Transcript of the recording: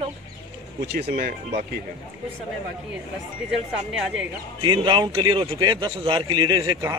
कुछ ही समय बाकी है। कुछ समय बाकी है, बस रिजल्ट सामने आ जाएगा। 3 राउंड क्लियर हो चुके हैं, 10,000 की लीडर से कहाँ।